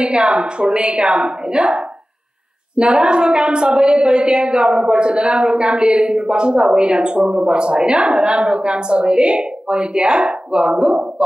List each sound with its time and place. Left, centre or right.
0.0 s speech: right